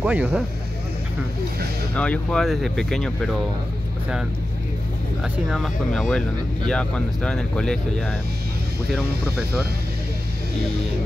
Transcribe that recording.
Años, ¿ah? No, yo jugaba desde pequeño, pero, o sea, así nada más con mi abuelo, ¿no? Y ya cuando estaba en el colegio ya pusieron un profesor y